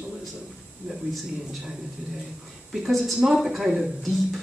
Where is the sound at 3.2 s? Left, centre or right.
Centre.